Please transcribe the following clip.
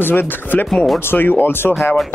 With flip mode, so you also have a